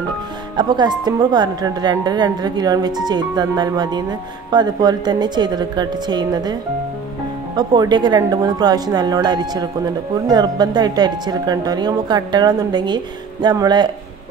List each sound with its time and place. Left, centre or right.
0.6 s a woman's voice: centre